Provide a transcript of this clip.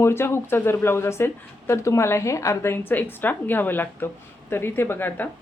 मोरच्या हुकचा जर ब्लाऊज असेल तर तुम्हाला हे अर्धा इंच एक्स्ट्रा घ्यावं लागतं. तर इथे बघा आता.